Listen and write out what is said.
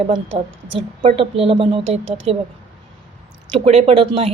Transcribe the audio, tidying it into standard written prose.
बनतात, झटपट आपल्याला बनवता येतात. हे बघा, तुकडे पडत नाही.